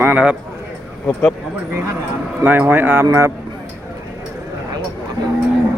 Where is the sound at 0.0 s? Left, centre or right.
Right.